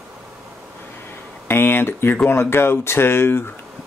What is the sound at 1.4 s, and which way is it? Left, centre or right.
Speech, left.